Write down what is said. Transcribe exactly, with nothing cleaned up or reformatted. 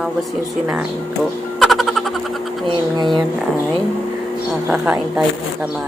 Bawas yung sinaing ko. Ngayon, ngayon ay uh, kakain tayo ng kamatis.